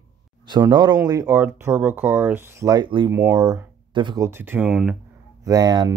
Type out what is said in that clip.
So not only are turbo cars slightly more difficult to tune than